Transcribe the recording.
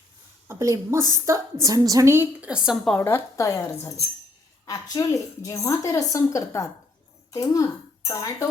आपले मस्त झणझणीत रसम पावडर तयार झाले. ॲक्च्युली जेव्हा ते रसम करतात तेव्हा टोमॅटो.